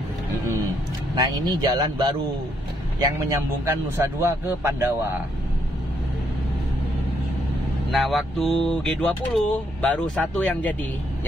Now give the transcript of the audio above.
Nah, ini jalan baru yang menyambungkan Nusa Dua ke Pandawa. Nah, waktu G20 baru satu yang jadi.